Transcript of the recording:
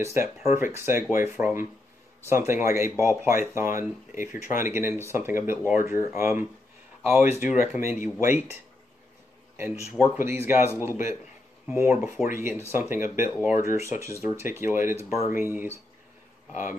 It's that perfect segue from something like a ball python if you're trying to get into something a bit larger. I always do recommend you wait and just work with these guys a little bit more before you get into something a bit larger, such as the reticulateds, Burmese,